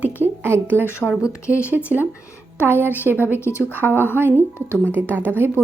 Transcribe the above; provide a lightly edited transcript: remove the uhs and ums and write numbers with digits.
দিকে এক গ্লাস শরবত খেয়ে এসেছিলাম, তাই আর সেভাবে কিছু খাওয়া হয়নি। তো তোমাদের দাদাভাই।